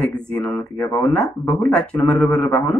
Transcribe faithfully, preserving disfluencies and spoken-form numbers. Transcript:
ጊዜ ነው የምትገባው እና በሁላችንም ርብርብ አሁንም።